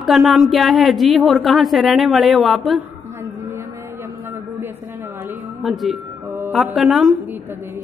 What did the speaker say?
आपका नाम क्या है जी और कहाँ से रहने वाले हो आप? हाँ जी, मैं यमुनानगर बूढ़िया से रहने वाली हूँ। हाँ जी, और आपका नाम? गीता देवी।